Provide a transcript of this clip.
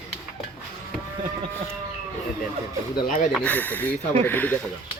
হুদা লাগাই দেন এই সাইডটা, এই সাবরে গুলি গেছে।